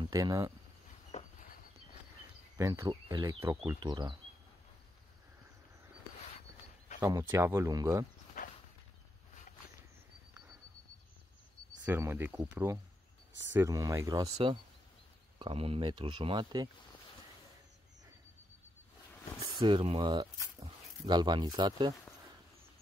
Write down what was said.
Antenă pentru electrocultură. Și am o țeavă lungă, sârmă de cupru, sârmă mai groasă, cam 1,5 metri, sârmă galvanizată.